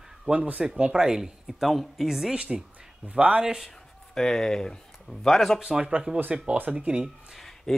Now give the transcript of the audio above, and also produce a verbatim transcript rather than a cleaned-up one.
quando você compra ele. Então, existe várias, é, várias opções para que você possa adquirir.